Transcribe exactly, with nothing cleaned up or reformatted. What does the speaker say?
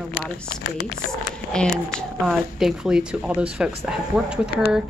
A lot of space, and uh, thankfully to all those folks that have worked with her.